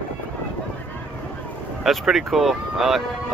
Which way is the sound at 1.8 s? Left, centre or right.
Centre.